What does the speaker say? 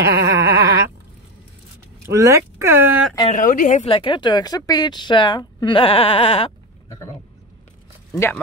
Lekker. En Rodi heeft lekker Turkse pizza. Lekker wel. Ja, maar.